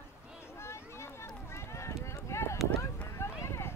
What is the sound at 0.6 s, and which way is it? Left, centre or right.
Run, left.